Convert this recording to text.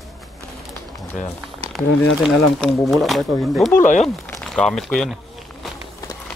Okay yan. Pero hindi natin alam kung bubula ba ito o hindi. Bubula yun. Gamit ko yun eh.